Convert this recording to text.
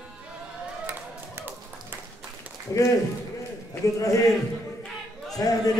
Oke, lagu terakhir. Saya jadi.